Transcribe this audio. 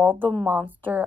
All the monster